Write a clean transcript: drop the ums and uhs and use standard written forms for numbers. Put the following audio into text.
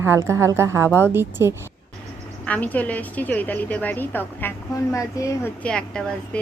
হালকা হালকা হাওয়াও দিচ্ছে। আমি চলে এসেছি চৈতালিদের বাড়ি। এখন বাজে হচ্ছে 1টা বাজতে।